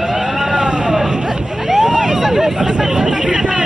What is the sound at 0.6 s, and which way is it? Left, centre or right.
Vehicle, right.